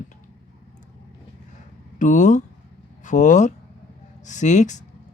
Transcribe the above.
2, 4, 6।